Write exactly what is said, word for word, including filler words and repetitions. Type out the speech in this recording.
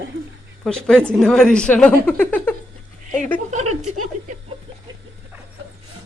പുഷ്പേച്ചിന്റെ പരീക്ഷണം.